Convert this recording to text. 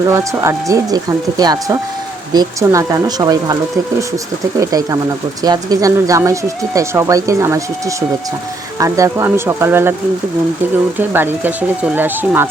আছো, আর যে যেখান থেকে আছো দেখছো না কেন সবাই ভালো থেকে সুস্থ থেকে, এটাই কামনা করছি। আজকে যেন জামাই ষষ্ঠী, তাই সবাইকে জামাই ষষ্ঠীর শুভেচ্ছা। আর দেখো আমি সকালবেলা কিন্তু ঘুম থেকে উঠে বাড়ির কাছে চলে আসছি মাছ।